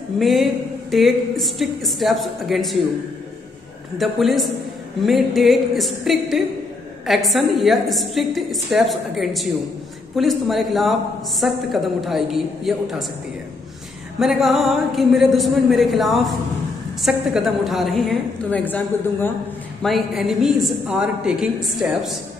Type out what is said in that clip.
May take strict steps against you. The police may take strict action या strict steps against you. Police तुम्हारे खिलाफ सख्त कदम उठाएगी या उठा सकती है। मैंने कहा कि मेरे दुश्मन मेरे खिलाफ सख्त कदम उठा रहे हैं, तो मैं एग्जाम्पल दूंगा, my enemies are taking steps.